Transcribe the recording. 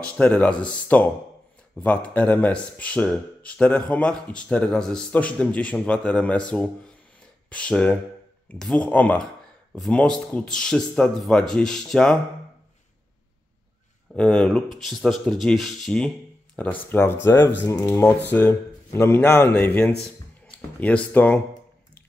4 razy 100 W RMS przy 4 ohmach i 4 razy 170 W RMS-u przy 2 ohmach. W mostku 320 lub 340, teraz sprawdzę, w mocy nominalnej, więc jest to